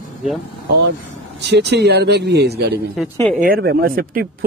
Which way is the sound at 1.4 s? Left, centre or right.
Right.